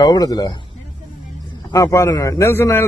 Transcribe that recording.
எவ்வளோத்துல? பாருங்க, நெல்சன்.